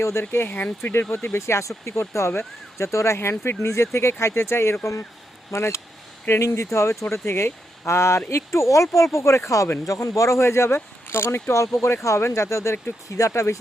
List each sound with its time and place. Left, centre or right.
0.0 s speech: left
0.3 s speech: left
2.7 s speech: left
3.2 s speech: left
7.0 s speech: left
8.7 s speech: left
11.6 s speech: left